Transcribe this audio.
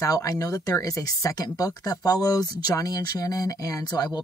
Out. I know that there is a second book that follows Johnny and Shannon, and so I will